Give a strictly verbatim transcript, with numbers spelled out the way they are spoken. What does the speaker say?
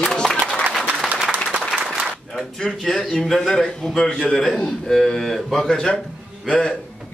Yani Türkiye imrenerek bu bölgelere e, bakacak ve